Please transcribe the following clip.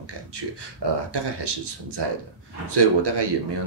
感觉，大概还是存在的。所以我大概也没有。